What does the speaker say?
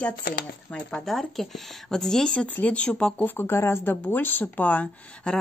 Оценят мои подарки. Вот здесь вот следующая упаковка гораздо больше по